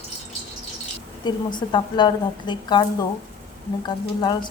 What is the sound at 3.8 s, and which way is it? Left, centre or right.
Speech, centre.